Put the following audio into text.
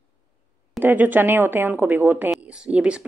तरह जो चने होते हैं उनको भिगोते हैं, ये भी।